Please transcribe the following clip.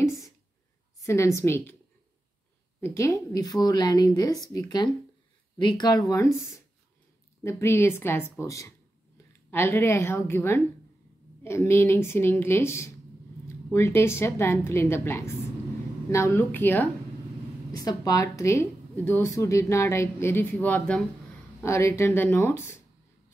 Sentence making. Okay, before learning this, we can recall once the previous class portion. Already I have given meanings in English, ulte shabd and fill in the blanks. Now look here, it's the part 3. Those who did not write, very few of them written the notes.